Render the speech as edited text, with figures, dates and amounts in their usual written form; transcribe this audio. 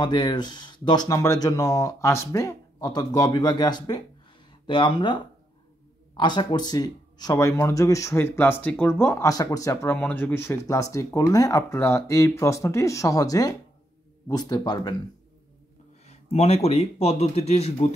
আমাদের 10 নম্বরের জন্য আসবে, অর্থাৎ গ বিভাগে আসবে। তো আমরা আশা করছি সবাই মনোযোগের সহিত ক্লাসটি করব। আশা করছি আপনারা মনোযোগের সহিত ক্লাসটি করলে আপনারা এই প্রশ্নটি সহজে বুঝতে পারবেন। মনে করি পদ্ধতিটির গতি।